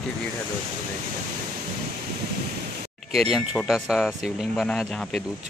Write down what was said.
की भीड़ है दोस्तों, देख सकते हैं। के एरिया में छोटा सा शिवलिंग बना है जहाँ पे दूध।